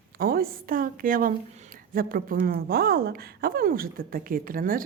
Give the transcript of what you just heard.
Ось так я вам запропонувала, а ви можете такий тренажер.